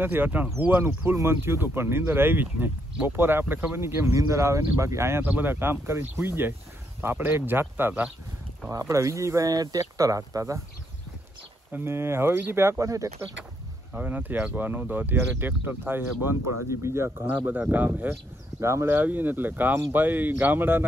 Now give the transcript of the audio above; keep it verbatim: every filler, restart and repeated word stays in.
નથી. અટાણ હુવાનું ફૂલ મન થયું હતું, પણ નીંદર આવી જ નહીં. બપોરે આપણે ખબર નહીં કેમ નીંદર આવે નહીં. બાકી અહીંયા તો બધા કામ કરીને સુઈ જાય, તો આપણે એક જાગતા હતા. તો આપણે વિજયભાઈ ટ્રેક્ટર હાંકતા હતા અને હવે વિજયભાઈ હાંકવા છે ટ્રેક્ટર? હવે નથી હાંકવાનું. તો અત્યારે ટ્રેક્ટર થાય છે બંધ, પણ હજી બીજા ઘણા બધા કામ છે. ગામડે આવીએ ને એટલે કામ ભાઈ ગામડાના.